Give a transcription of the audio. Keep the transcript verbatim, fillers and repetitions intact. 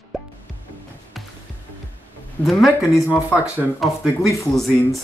The mechanism of action of the gliflozins.